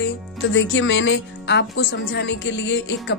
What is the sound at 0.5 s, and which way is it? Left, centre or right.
A woman's voice, left.